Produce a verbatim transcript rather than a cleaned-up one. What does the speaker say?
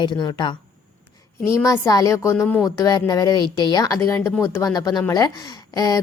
കേട്ടോ. ഇനി ഈ മസാലയൊക്കെ ഒന്ന് മൂത്ത് വരണവരെ വെയിറ്റ് ചെയ്യുക. അത് കണ്ട് മൂത്ത് വന്നപ്പോൾ നമ്മൾ.